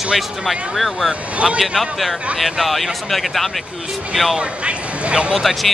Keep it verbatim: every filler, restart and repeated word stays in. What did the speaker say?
Situations in my career where I'm getting up there, and uh, you know, somebody like a Dominic who's you know, you know, multi-champion.